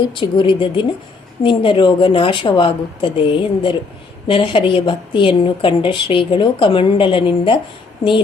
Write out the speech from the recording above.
ಚಿಗುರಿದ ದಿನ ನಿನ್ನ ರೋಗ ನಾಶವಾಗುತ್ತದೆ ಎಂದರು. ನರಹರಿಯ ಭಕ್ತಿಯನ್ನು ಕಂಡ ಶ್ರೀಗಳು ಕಮಂಡಲನಿಂದ.